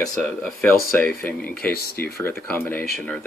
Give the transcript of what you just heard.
A fail-safe in case you forget the combination or